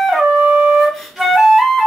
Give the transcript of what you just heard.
(no speech)